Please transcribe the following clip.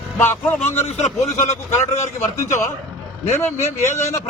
మా హక్కులను భంగం కలిగిస్తున్న పోలీసు వాళ్ళకు కలెక్టర్ గారికి వర్తించవా? మేము ఏదైనా.